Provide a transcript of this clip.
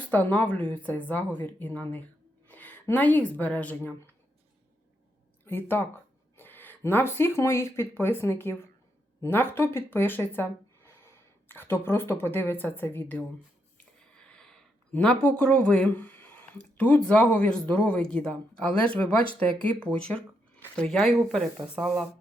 Встановлюю цей заговір і на них, на їх збереження. І так, на всіх моїх підписників, на хто підпишеться, хто просто подивиться це відео. На покрови. Тут заговір здоровий діда. Але ж ви бачите, який почерк, то я його переписала.